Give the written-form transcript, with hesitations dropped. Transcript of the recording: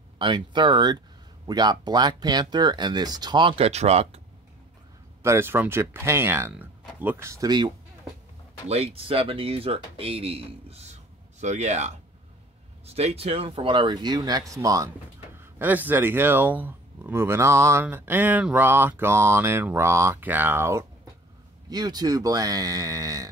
I mean, third, we got Black Panther and this Tonka truck that is from Japan. Looks to be late 70s or 80s. So yeah. Stay tuned for what I review next month. And this is Eddie Hill, moving on and rock on and rock out. YouTube land.